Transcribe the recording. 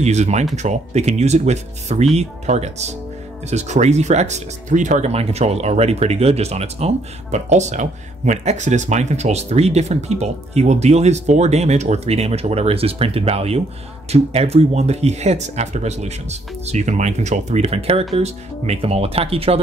Uses mind control, they can use it with 3 targets. This is crazy for Exodus. 3 target mind control is already pretty good just on its own, but also when Exodus mind controls 3 different people, he will deal his 4 damage or 3 damage or whatever is his printed value to everyone that he hits after resolutions. So you can mind control 3 different characters, make them all attack each other.